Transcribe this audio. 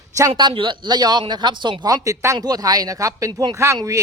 ช่างตั้มอยู่ระยองนะครับ ส่งพร้อมติดตั้งทั่วไทยนะครับ เป็นพ่วงข้าง